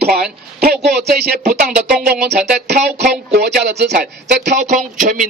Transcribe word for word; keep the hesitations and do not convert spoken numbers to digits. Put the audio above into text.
团透过这些不当的公共工程，在掏空国家的资产，在掏空全民。